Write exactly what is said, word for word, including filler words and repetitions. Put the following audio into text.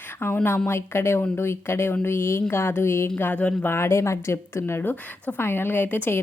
అవునమ్మా ఇక్కడే ఉండు, ఇక్కడే ఉండు, ఏం కాదు ఏం కాదు అని వాడే నాకు చెప్తున్నాడు. సో ఫైనల్గా అయితే చైర్.